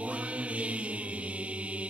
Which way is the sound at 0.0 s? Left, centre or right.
Right.